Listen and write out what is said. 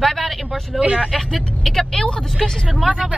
Wij waren in Barcelona. Echt, ik heb eeuwige discussies met Marva.